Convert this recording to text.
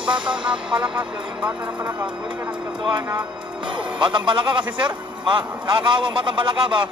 Bata na palaka, sir, yung bata na palaka, pwede ka namin kasuhan na Batang palaka kasi, sir. Nakakawang batang palaka ba?